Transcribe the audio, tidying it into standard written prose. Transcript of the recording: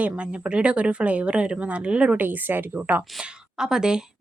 മഞ്ഞപ്പൊടിയുടെ ഒക്കെ ഒരു ഫ്ലേവർ വരുമ്പോൾ നല്ലൊരു ടേസ്റ്റ് ആയിരിക്കും കേട്ടോ. അപ്പോൾ അതേ.